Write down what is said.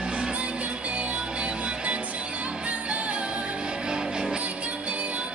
Like I'm the only one that you'll ever love. Like I'm the